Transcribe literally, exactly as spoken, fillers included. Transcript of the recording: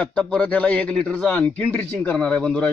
आता परत ह्याला एक लिटरचं आणखीन ड्रिचिंग करणार आहे बंधुराज.